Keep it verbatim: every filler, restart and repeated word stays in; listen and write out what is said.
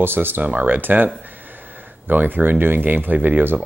System, our red tent, going through and doing gameplay videos of